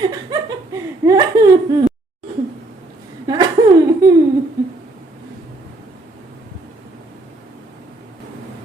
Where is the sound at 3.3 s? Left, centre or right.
Centre.